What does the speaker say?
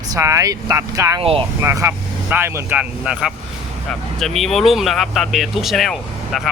ใช้ตัดกลางออกนะครับได้เหมือนกันนะครับครับจะมีvolume นะครับตัดเบสทุก channel นะครับ